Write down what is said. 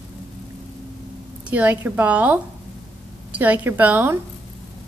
Do you like your ball? Do you like your bone?